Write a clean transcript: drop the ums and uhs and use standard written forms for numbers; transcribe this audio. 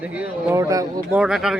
বড়টা, বড়টা।